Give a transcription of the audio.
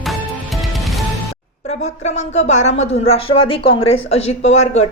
प्रभाग क्रमांक 12 मधून राष्ट्रवादी काँग्रेस अजित पवार गट.